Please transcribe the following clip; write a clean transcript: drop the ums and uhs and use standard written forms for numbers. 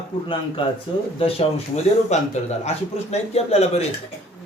अपूर्णांकाचं दशांशमध्ये रूपांतर झालं. असे प्रश्न आहेत की आपल्याला बरेच.